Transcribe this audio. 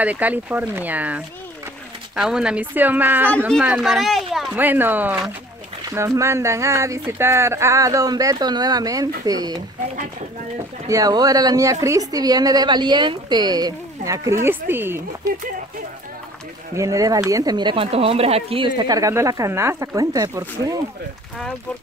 De California. A una misión más nos mandan. Bueno, nos mandan a visitar a Don Beto nuevamente. Y ahora la niña Cristi viene de valiente. Niña Cristi viene de valiente. Mira cuántos hombres aquí. Usted cargando la canasta. Cuénteme por qué. Ah, porque